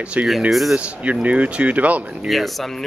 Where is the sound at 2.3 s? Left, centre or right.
Centre.